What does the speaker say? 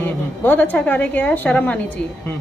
बहुत अच्छा कार्य किया है, शर्म आनी चाहिए।